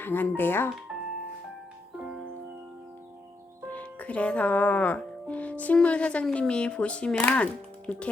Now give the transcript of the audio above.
강한데요. 그래서 식물 사장님이 보시면 이렇게.